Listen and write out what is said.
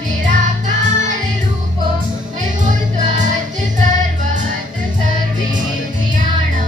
निराकार रूपो विभुत्वाच्च सर्वत्र सर्वेन्द्रियाणां।